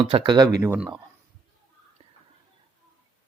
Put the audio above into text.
చక్కగా విని ఉన్నాం.